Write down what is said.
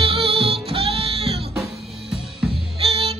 You came.